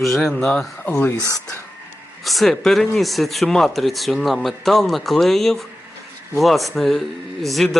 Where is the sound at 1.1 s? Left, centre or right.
Left.